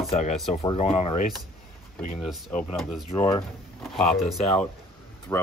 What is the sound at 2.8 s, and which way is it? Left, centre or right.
Speech, centre.